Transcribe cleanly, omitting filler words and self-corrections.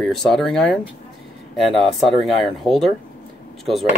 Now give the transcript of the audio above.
Your soldering iron and a soldering iron holder, which goes right.